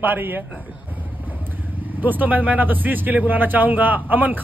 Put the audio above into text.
पा रही है। दोस्तों मैं man of the series के लिए बुलाना चाहूंगा अमन।